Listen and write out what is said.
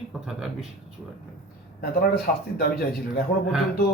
কথা, তার বেশি কিছু আর নেই। হ্যাঁ, তারা একটা শাস্তির দাবি চাইছিলেন, এখনো পর্যন্ত।